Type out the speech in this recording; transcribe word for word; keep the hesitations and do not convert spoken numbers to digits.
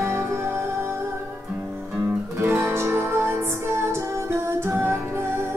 Let your light scatter the darkness.